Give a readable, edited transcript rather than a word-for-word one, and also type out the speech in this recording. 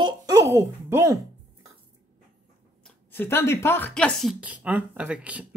Euro. Bon. C'est un départ classique, hein, avec